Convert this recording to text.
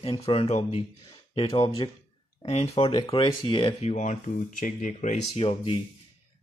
in front of the that object. And for the accuracy, if you want to check the accuracy of the